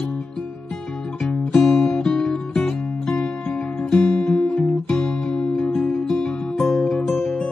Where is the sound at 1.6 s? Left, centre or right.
Centre.